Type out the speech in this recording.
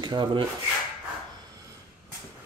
Cabinet.